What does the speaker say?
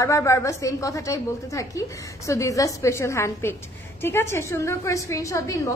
বারবার বারবার সেম কথাটাই বলতে থাকি। So these are special hand picked, ঠিক আছে? সুন্দর করে স্ক্রিনশট দিন।